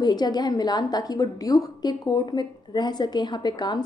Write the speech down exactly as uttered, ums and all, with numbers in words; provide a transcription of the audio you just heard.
भेजा गया है मिलान ताकि वो ड्यूक के कोर्ट में रह सके, यहाँ पे काम।